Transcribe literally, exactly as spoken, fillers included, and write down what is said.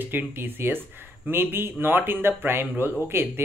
In T C S, maybe not in the prime role. Okay, they